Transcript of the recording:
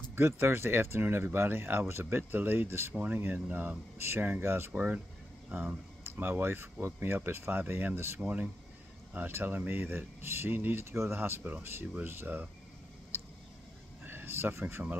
Good Thursday afternoon, everybody. I was a bit delayed this morning in sharing God's Word. My wife woke me up at 5 a.m. this morning, telling me that she needed to go to the hospital. She was suffering from a